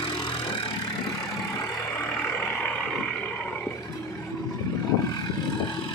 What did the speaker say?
(no speech)